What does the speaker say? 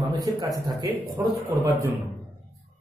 মানুষের কাছে থাকে খরচ করবার জন্য।